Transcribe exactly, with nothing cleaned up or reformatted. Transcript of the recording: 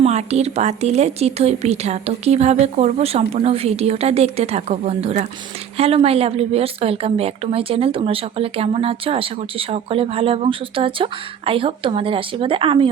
মাটির পাতিলে চিতই পিঠা তো কিভাবে করব সম্পূর্ণ ভিডিওটা দেখতে থাকো বন্ধুরা। Hello my lovely viewers, welcome back to my channel. তোমরা সকলে কেমন আছো? আশা করছি সকলে ভালো এবং সুস্থ আছো। I hope তোমাদের আশীর্বাদে আমিও।